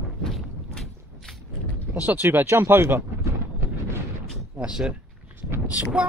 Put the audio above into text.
That's not too bad. Jump over. That's it.